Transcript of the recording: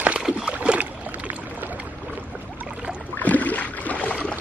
(no speech)